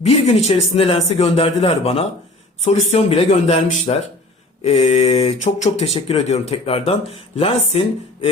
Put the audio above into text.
Bir gün içerisinde lensi gönderdiler bana. Solüsyon bile göndermişler. Çok çok teşekkür ediyorum tekrardan. Lensin.